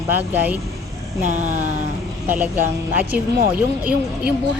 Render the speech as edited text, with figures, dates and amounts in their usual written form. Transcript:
Bagay na talagang na-achieve mo. Yung buhay.